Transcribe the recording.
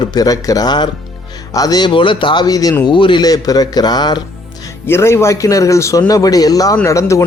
பிறக்கிறார். அதே போல தாவீதின் ஊரிலே பிறக்கிறார். இறைவாக்கினர்கள் சொன்னபடி எல்லாம் நடந்து.